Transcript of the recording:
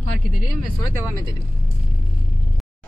Park edelim ve sonra devam edelim.